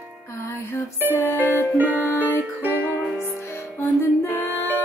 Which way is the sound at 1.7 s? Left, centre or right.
Right.